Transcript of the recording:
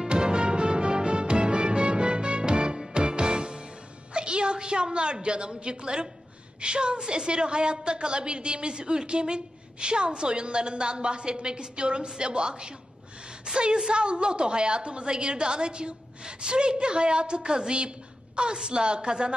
İyi akşamlar canımcıklarım. Şans eseri hayatta kalabildiğimiz ülkemin şans oyunlarından bahsetmek istiyorum size bu akşam. Sayısal loto hayatımıza girdi anacığım. Sürekli hayatı kazıyıp asla kazanamayan.